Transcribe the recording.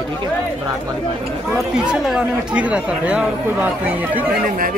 ठीक है, बारात वाली पार्टी। थोड़ा पीछे लगाने में ठीक रहता है भैया, और कोई बात नहीं है, ठीक है। नहीं, मैं भी।